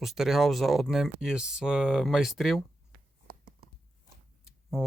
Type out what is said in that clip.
Спостерігав за одним із майстрів.